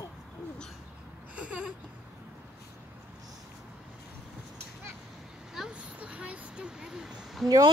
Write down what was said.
That was the highest jump ever. You're